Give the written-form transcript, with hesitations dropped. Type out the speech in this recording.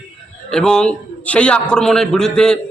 এবং সেই আক্রমণের বিরুদ্ধে।